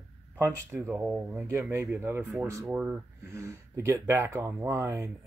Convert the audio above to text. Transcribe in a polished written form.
Punch through the hole and then get maybe another force order to get back online.